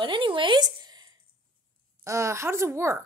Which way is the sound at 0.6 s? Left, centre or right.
Right.